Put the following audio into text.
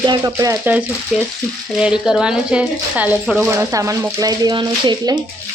બધા કપડાં અત્યારે સુટકેસ રેડી કરવાનું છે. કાલે થોડો ઘણો સામાન મોકલાવી દેવાનો છે એટલે.